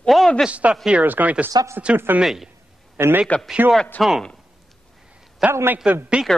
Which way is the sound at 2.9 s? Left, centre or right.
Right.